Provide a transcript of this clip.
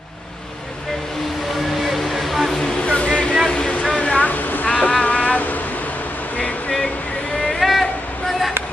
Que te crees.